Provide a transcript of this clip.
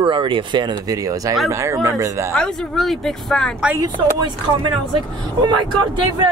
Were already a fan of the videos. I remember that. I was a really big fan. I used to always comment. I was like, oh my god, David.